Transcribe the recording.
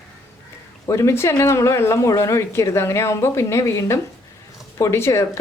ഒരുമിച്ച് തന്നെ നമ്മൾ വെള്ളം മുഴുവൻ ഒഴിക്കരുത്. അങ്ങനെ ആകുമ്പോൾ പിന്നെ വീണ്ടും പൊടി ചേർക്കണം.